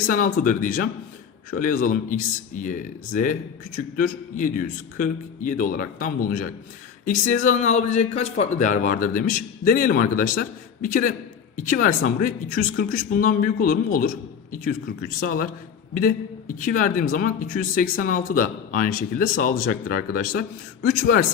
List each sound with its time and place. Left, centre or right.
0.1 s a man's voice: left